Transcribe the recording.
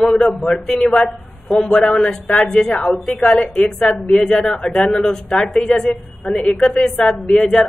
સમગ્ર ભરતીની વાત, ફોર્મ ભરાવાના સ્ટાર્ટ જે છે આવતીકાલે 1/7/2018ના રોજ સ્ટાર્ટ થઈ જશે અને 31/7/2000.